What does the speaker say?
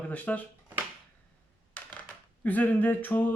Arkadaşlar. Üzerinde çoğu